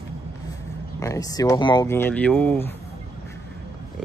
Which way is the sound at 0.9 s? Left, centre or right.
Centre.